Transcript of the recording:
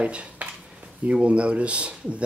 You will notice